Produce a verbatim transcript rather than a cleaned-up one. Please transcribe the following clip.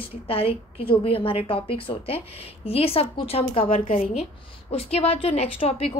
तारीख के जो भी हमारे टॉपिक्स होते हैं, ये सब कुछ हम कवर करेंगे। उसके बाद जो नेक्स्ट टॉपिक।